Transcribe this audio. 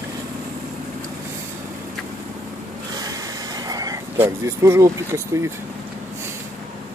Так, здесь тоже оптика стоит.